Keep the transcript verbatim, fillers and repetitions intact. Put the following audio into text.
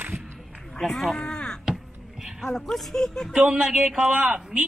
ラスト。どんな芸かは見